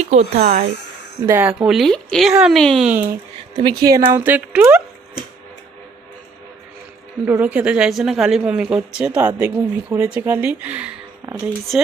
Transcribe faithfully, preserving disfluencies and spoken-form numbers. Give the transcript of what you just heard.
কোথায়? দেখ হোলি এখানে। তুমি খেয়ে নাও তো একটু। ডোডো খেতে চাইছে না, খালি বমি করছে, তো অর্ধেক বমি করেছে খালি। আর এই যে।